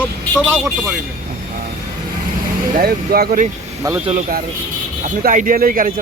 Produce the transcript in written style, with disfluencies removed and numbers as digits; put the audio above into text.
তবাও করতে পারি না। যাই হোক, দোয়া করি ভালো চলুক। আর আপনি তো আইডিয়ালেই গাড়ি।